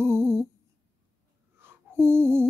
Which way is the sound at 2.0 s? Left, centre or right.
Right.